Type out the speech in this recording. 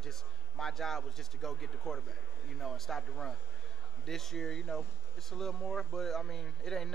Just my job was just to go get the quarterback, and stop the run. This year, it's a little more, but I mean, it ain't.